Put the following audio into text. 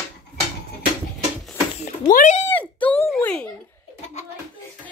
What are you doing?